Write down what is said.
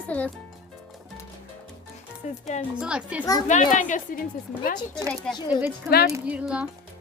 Ses gelmiyor. Salak ses. Ver ben göstereyim sesini ver. Dur bekle. Evet, kamera girla.